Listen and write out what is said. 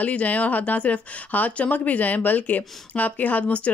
ही जाएँ और ना सिर्फ हाथ चमक भी जाएँ बल्कि आपके हाथ।